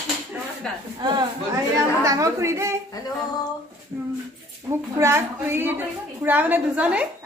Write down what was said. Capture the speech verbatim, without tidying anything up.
আৰু এয়া মোৰ ডাঙৰ খুৰী দেই। মোক খুৰা খুৰী, খুৰা মানে দুজনেই।